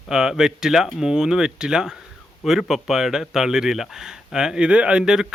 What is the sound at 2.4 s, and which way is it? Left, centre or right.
Speech, centre.